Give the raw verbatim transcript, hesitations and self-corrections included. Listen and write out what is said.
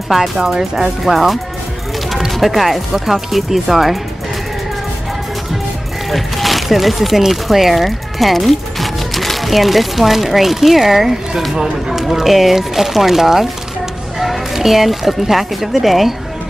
Five dollars as well. But guys, look how cute these are. So this is an eclair pen. And this one right here is a corn dog. And open package of the day.